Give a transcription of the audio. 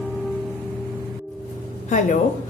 Hello.